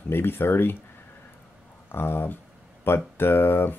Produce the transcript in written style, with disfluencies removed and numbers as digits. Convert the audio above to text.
maybe 30. But